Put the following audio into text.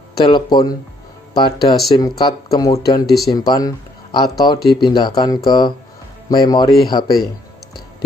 telepon pada SIM card kemudian disimpan atau dipindahkan ke memori HP.